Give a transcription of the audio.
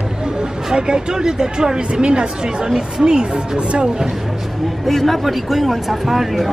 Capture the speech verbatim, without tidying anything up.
Like I told you, the tourism industry is on its knees. So there is nobody going on safari.